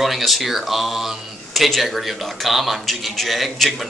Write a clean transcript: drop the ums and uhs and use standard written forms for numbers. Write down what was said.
Joining us here on KJagRadio.com, I'm Jiggy Jag, Jigman.